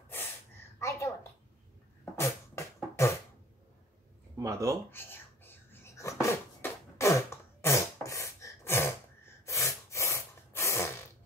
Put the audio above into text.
엄마 더.